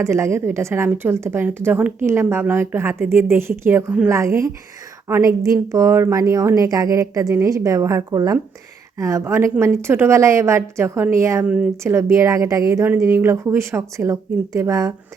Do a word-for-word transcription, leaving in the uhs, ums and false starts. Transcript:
কাজে লাগে, তো এটা ছাড়া আমি চলতে পারি না। তো যখন কিনলাম ভাবলাম একটু হাতে দিয়ে দেখি কীরকম লাগে। অনেক দিন পর মানে অনেক আগের একটা জিনিস ব্যবহার করলাম। অনেক মানে ছোটোবেলায় এবার যখন ইয়া ছিল বিয়ের আগে টাগে এই ধরনের জিনিসগুলো খুবই শখ ছিল কিনতে বা।